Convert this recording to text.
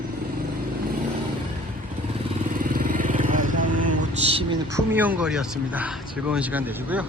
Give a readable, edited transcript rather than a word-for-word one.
이상 호치민 푸미흥 거리였습니다. 즐거운 시간 되시고요.